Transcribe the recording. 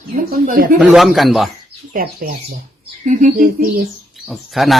มันรวมกันบ่ 88บ่ 44 เอาขาหน้า